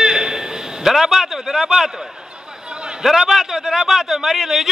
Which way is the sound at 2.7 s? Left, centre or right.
Right.